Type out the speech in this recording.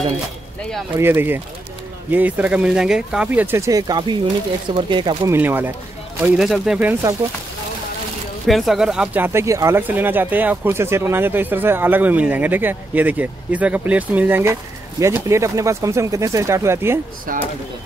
और ये देखिए ये इस तरह का मिल जाएंगे, काफ़ी अच्छे अच्छे, काफ़ी यूनिक एक से बढ़ के एक आपको मिलने वाला है। और इधर चलते हैं फ्रेंड्स, आपको फ्रेंड्स अगर आप चाहते हैं कि अलग से लेना चाहते हैं और खुद से सेट बनाना चाहते हैं तो इस तरह से अलग में मिल जाएंगे, ठीक है। ये देखिए इस तरह का प्लेट्स मिल जाएंगे। भैया जी प्लेट अपने पास कम से कम कितने से स्टार्ट हो जाती है? 60 रुपये।